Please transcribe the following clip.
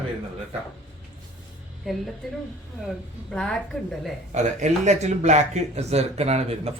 വരുന്നത് കേട്ടോ. എല്ലാത്തിലും ബ്ലാക്ക് ഉണ്ടല്ലേ? അതെ, എല്ലാറ്റിലും ബ്ലാക്ക് സെർക്കണാണ് വരുന്നത്.